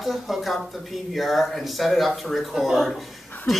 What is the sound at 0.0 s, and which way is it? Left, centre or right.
Speech, centre.